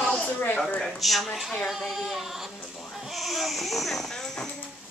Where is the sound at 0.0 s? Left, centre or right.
Centre.